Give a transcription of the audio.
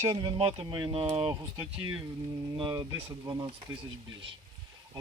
Він матиме і на густоті на 10-12 тисяч більше.